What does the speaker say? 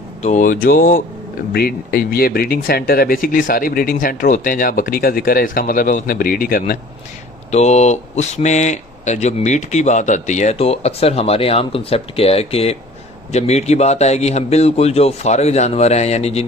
तो जो ये ब्रीडिंग सेंटर है, बेसिकली सारे ब्रीडिंग सेंटर होते हैं जहाँ बकरी का जिक्र है, इसका मतलब है उसने ब्रीड ही करना है। तो उसमें जब मीट की बात आती है तो अक्सर हमारे आम कंसेप्ट क्या है कि जब मीट की बात आएगी, हम बिल्कुल जो फारग जानवर हैं, यानी जिन।